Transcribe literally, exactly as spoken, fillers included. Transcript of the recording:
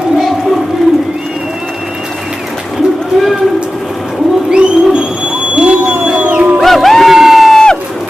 Yoktur ki Türk'ün unutulmuş.